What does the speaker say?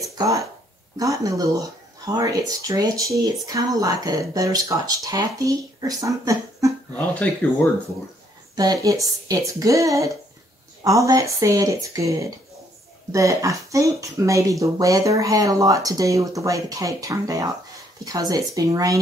It's gotten a little hard. It's stretchy. It's kind of like a butterscotch taffy or something. I'll take your word for it. But it's good. All that said, it's good. But I think maybe the weather had a lot to do with the way the cake turned out, because it's been raining.